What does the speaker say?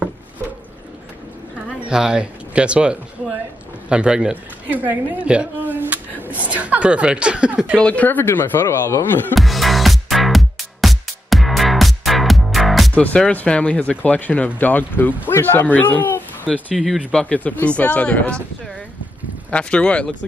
Hi. Hi. Guess what? What? I'm pregnant. You're pregnant? Yeah. Oh, stop. Perfect. It's gonna look perfect in my photo album. So Sarah's family has a collection of dog poop for some reason. There's two huge buckets of poop outside their house. After. After what? It looks like